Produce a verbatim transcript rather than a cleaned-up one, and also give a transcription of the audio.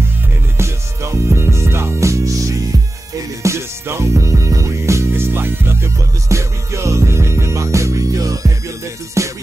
And it just don't stop, shit. And it just don't quit. It's like nothing but the stereo living in my area. Ambulances carry.